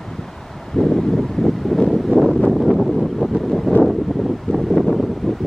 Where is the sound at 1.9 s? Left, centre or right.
Centre.